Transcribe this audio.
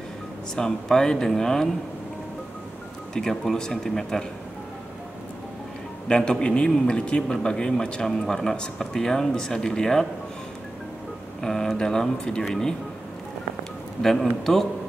Sampai dengan 30 cm. Dan tube ini memiliki berbagai macam warna seperti yang bisa dilihat dalam video ini. Dan untuk